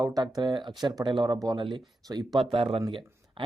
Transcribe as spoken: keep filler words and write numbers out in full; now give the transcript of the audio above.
Out ಆಗ್ತಾರೆ ಅಕ್ಷರ್ ಪಟೇಲ್ ಅವರ ಬಾಲಲ್ಲಿ, so ಇಪ್ಪತ್ತಾರು ರನ್ಗೆ.